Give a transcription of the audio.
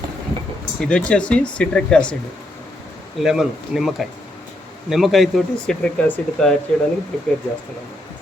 ఇది వచ్చేసి citric acid, lemon, నిమ్మకాయతోటి citric acid తయారు చేయడానికి ప్రిపేర్ చేస్తున్నాము.